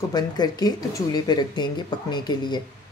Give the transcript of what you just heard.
को बंद करके तो चूल्हे पे रख देंगे पकने के लिए।